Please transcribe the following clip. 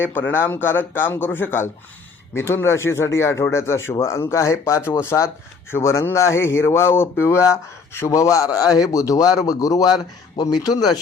परिणामकारक काम करू शकाल. मिथुन राशीसाठी या आठवड्याचा शुभ अंक आहे 5 व 7. शुभ रंग आहे हिरवा व पिवळा. शुभवार आहे बुधवार व गुरुवार. व मिथुन राशी.